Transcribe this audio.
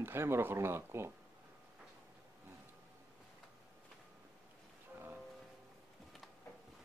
타이머로 걸어놔갖고. 자.